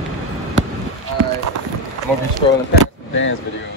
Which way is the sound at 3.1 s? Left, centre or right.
Left.